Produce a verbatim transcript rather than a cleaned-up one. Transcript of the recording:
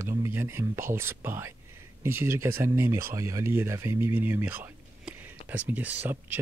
می‌گن impulse buy، این چیزی رو که اصلا نمی‌خوای، حالا یه دفعه می‌بینی و می‌خوای. پس می‌گه.